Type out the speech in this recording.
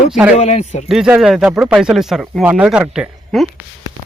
సరే. ఇస్తారు. రీఛార్జ్ అయ్యేటప్పుడు పైసలు ఇస్తారు, నువ్వు అన్నది కరెక్టే.